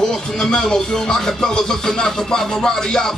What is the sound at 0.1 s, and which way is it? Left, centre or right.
Music, centre.